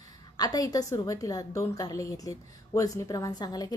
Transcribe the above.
आता इथं सुरुवातीला 2 कारले घेतलेत. वजनी प्रमाण सांगायला गेलं.